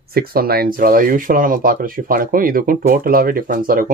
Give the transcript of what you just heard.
6190. அதாவது யூஸ்வலாக நம்ம பார்க்குற ஷிஃபானுக்கும் இதுக்கும் டோட்டலாகவே டிஃப்ரென்ஸாக இருக்கும்.